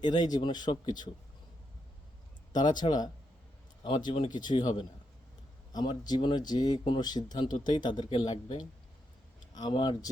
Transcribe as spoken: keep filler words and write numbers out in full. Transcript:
এরাই জীবনের সব কিছু। তারা ছাড়া আমার জীবনে কিছুই হবে না। আমার জীবনের যে কোনো সিদ্ধান্ততেই তাদেরকে লাগবে। আমার।